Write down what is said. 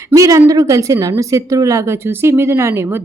మీరందరూ కలిసి నన్ను శత్రువులాగా చూసి మిథునానేమో.